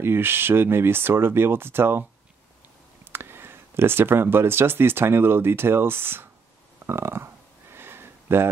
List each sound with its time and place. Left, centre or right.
0.0 s speech: right
3.1 s speech: right
6.9 s a sound: right